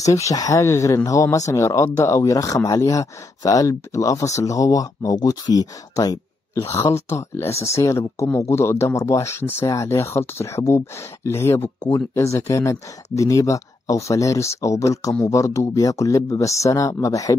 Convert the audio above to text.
يسيبش حاجة غير ان هو مثلا يرقدها أو يرخم عليها في قلب القفص اللي هو موجود فيه. طيب الخلطة الأساسية اللي بتكون موجودة قدام 24 ساعة اللي هي خلطة الحبوب، اللي هي بتكون إذا كانت دنيبة أو فلارس أو بلقم، وبرضه بياكل لب، بس أنا ما بحب.